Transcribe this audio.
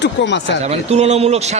একটু কম আছে। আচ্ছা, মানে তুলনামূলক।